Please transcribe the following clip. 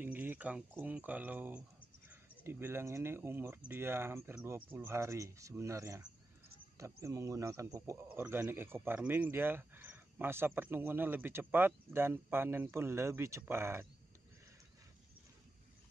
Tinggi kangkung kalau dibilang ini umur dia hampir 20 hari sebenarnya. Tapi menggunakan pupuk organik Ecofarming dia masa pertumbuhannya lebih cepat dan panen pun lebih cepat.